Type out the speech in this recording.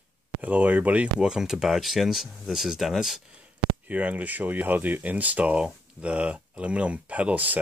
Hello everybody, welcome to Badgeskins. This is Dennis. Here I'm going to show you how to install the aluminum pedal set.